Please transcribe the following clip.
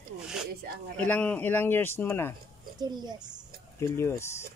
Ilang years mo na? Julius. Julius.